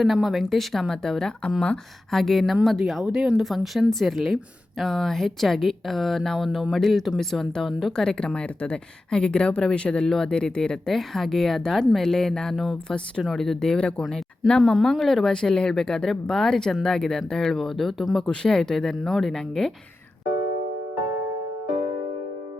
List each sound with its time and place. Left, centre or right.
0.1 s a woman's voice: centre
7.9 s speech: centre
10.8 s a woman's voice: centre
18.3 s speech: centre
19.6 s speech: centre